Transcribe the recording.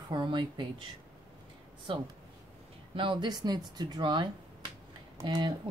For my page. So now this needs to dry, and